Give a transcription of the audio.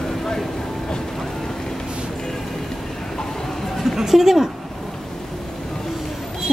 それでは。